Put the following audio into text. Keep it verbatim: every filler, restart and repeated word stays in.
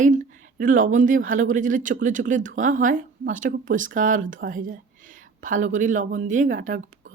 একটু লবণ দিয়ে ভালো করে যদি চকলে চকলে ধোয়া হয়, মাছটা খুব পরিষ্কার ধোয়া হয়ে যায়। ভালো করে লবণ দিয়ে গাটা।